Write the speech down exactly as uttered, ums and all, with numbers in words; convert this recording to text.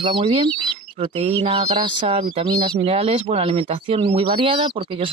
Va muy bien, proteína, grasa, vitaminas, minerales, bueno, alimentación muy variada porque ellos